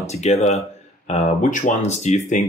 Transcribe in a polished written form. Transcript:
Together. Which ones do you think